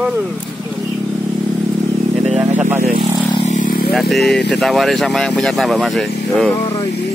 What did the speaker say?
Ini yang ngesat Mas. Tadi ditawari sama yang punya tambak Mas. Tuh.